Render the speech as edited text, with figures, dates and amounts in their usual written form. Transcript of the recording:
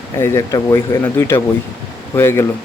এই যে একটা বই হয়ে না, দুইটা বই হয়ে গেল।